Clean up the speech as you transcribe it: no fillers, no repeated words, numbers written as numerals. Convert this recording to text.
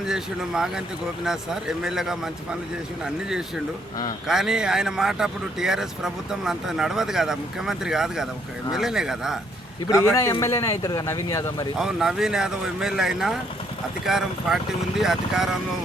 చేసిండు మాగంటి గోపినాథ్ సార్ ఎమ్మెల్యేగా మంచి పనులు చేసిండు, అన్ని చేసిండు. కానీ ఆయన మాట అప్పుడు టీఆర్ఎస్ ప్రభుత్వంలో అంత నడవదు కదా, ముఖ్యమంత్రి కాదు కదా, ఒక ఎమ్మెల్యేనే కదా. ఇప్పుడు ఈయన ఎమ్మెల్యేనే అవుతారు కదా నవీన్ యాదవ్ మరి. అవును, నవీన్ యాదవ్ ఎమ్మెల్యే అయినా అధికారం పార్టీ ఉంది, అధికారంలో.